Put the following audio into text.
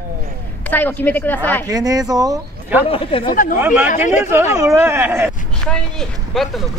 最後決めてください。負けねえぞ。そんなのんびり負けねえぞ俺。額にバットの。